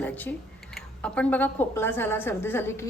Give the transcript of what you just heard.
आपण बघा, खोकला झाला, सर्दी झाली की.